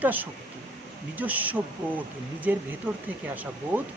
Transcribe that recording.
শক্তি, নিজস্ব বোধ, নিজের ভেতর থেকে আসা বোধ।